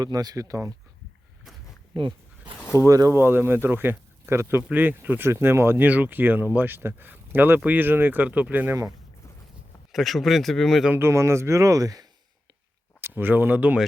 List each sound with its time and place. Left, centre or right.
0.0 s speech: right
2.7 s speech: right
3.2 s speech: right
4.7 s speech: right
5.8 s speech: right
9.9 s speech: centre
10.9 s speech: right
13.0 s speech: right